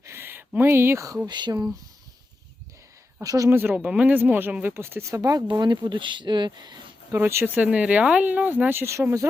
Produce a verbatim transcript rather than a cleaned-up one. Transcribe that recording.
Ми їх, в общем. А що ж ми зробимо? Ми не зможемо випустити собак, бо вони будуть. е, Коротше, це нереально. Значить, що ми зробимо?